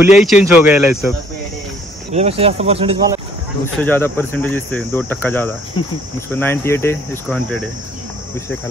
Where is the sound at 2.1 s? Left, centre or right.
Right.